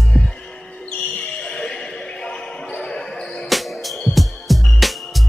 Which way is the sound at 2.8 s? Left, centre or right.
Centre.